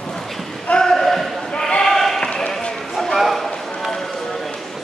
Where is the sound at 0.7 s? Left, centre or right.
Centre.